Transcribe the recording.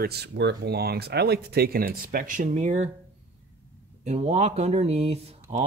It's where it belongs. I like to take an inspection mirror and walk underneath all.